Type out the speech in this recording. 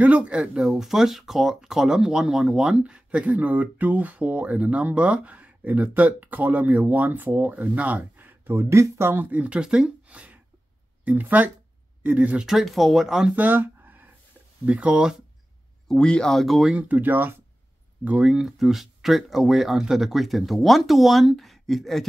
You look at the first column, 1, 1, 1, second row 2, 4, and a number. In the third column, you have 1, 4, and 9. So this sounds interesting. In fact, it is a straightforward answer because we are going to just straight away answer the question. So 1 to 1 is